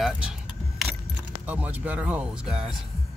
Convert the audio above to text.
Got a much better hose, guys.